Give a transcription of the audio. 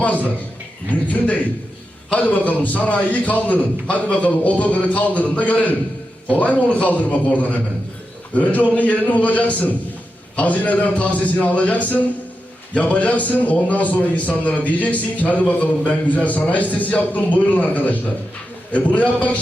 Yapamazlar. Mümkün değil. Hadi bakalım sanayiyi kaldırın. Hadi bakalım otogarı kaldırın da görelim. Kolay mı onu kaldırmak oradan hemen? Önce onun yerini bulacaksın. Hazineden tahsisini alacaksın. Yapacaksın. Ondan sonra insanlara diyeceksin ki hadi bakalım ben güzel sanayi sitesi yaptım. Buyurun arkadaşlar. Bunu yapmak